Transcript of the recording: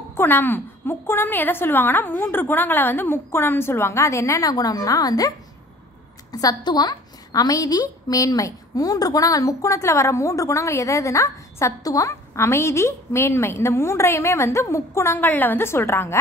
முக்குணம். முக்குணம்னு எதை சொல்லுவாங்கன்னா மூன்று குணங்களை வந்து முக்குணம்னு சொல்லுவாங்க. அது என்னென்ன குணம்னா வந்து சத்துவம், அமைதி, மேன்மை. மூன்று குணங்கள் முக்குணத்தில் வர மூன்று குணங்கள் எது எதுனா சத்துவம், அமைதி, மேன்மை. இந்த மூன்றையுமே வந்து முக்குணங்களில் வந்து சொல்கிறாங்க.